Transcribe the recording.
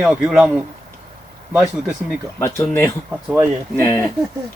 하고 비교를 하면 맛이 어떻습니까? 맛 좋네요. 아, 좋아요. 네.